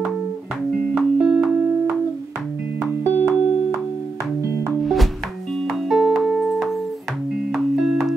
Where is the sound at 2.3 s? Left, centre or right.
Right.